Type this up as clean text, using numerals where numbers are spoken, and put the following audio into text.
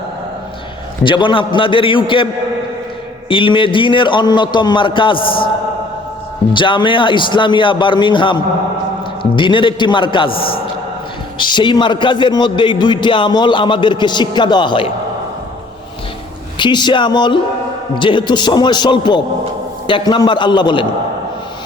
যেমন আপনাদের ইউকে ইলমে দ্বীনের অন্যতম মার্কাজ জামেয়া ইসলামিয়া বার্মিংহাম, দ্বীনের একটি মার্কাজ। সেই মার্কাজের মধ্যে এই দুইটি আমল আমাদেরকে শিক্ষা দেওয়া হয়। কিসে আমল? যেহেতু সময় স্বল্প, এক নাম্বার আল্লাহ বলেন।